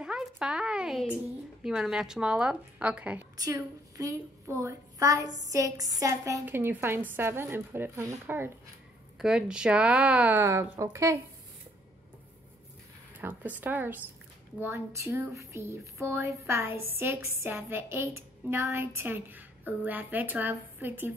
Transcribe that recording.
High five. 18. You want to match them all up? Okay. 2, 3, 4, 5, 6, 7. Can you find 7 and put it on the card? Good job. Okay. Count the stars. 1, 2, 3, 4, 5, 6, 7, 8, 9, 10, 11, 12, 13,